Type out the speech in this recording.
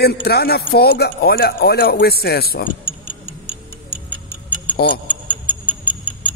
Entrar na folga, olha o excesso, ó. Ó.